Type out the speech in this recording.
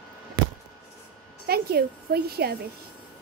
Thank you for your service.